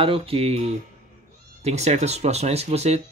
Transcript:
Que tem certas situações que você